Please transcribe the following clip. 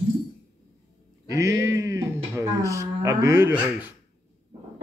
Ih, Raíssa. Abelha, Raíssa.